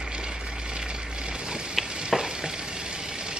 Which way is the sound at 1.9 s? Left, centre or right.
Right.